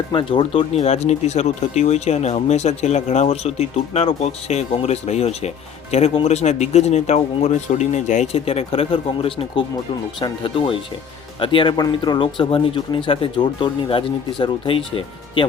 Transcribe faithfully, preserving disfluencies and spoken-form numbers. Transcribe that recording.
ગુજરાતમાં જોડતોડની રાજનીતિ શરૂ થતી હોય છે અને હંમેશા છેલ્લા ઘણા વર્ષોથી તૂટનારો પક્ષ છે એ કોંગ્રેસ રહ્યો છે. જ્યારે કોંગ્રેસના દિગ્ગજ નેતાઓ કોંગ્રેસ છોડીને જાય છે ત્યારે ખરેખર કોંગ્રેસને ખૂબ મોટું નુકસાન થતું હોય છે. અત્યારે પણ મિત્રો, લોકસભાની ચૂંટણી સાથે જોડતોડની રાજનીતિ શરૂ થઈ છે ત્યાં.